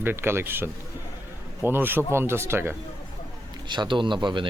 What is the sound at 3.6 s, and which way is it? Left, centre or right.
Speech, right.